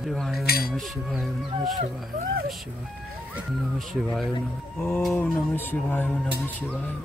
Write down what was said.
शिवाय नमः शिवाय नमः शिवाय नमः शिवाय नमः शिवाय ओम नमः शिवाय नमः शिवाय।